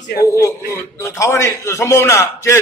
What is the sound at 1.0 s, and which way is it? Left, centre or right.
A man's voice, left.